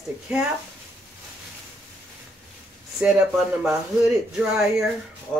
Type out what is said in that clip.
The cap set up under my hooded dryer or